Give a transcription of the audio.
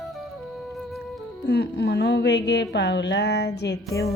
मनोवेगे पावला जेथे.